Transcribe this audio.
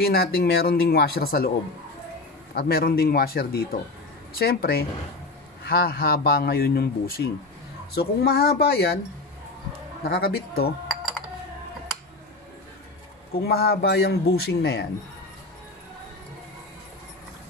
Nating meron ding washer sa loob at meron ding washer dito. Siyempre, hahaba ngayon yung bushing. So kung mahaba yan, nakakabit to. Kung mahaba yung bushing na yan,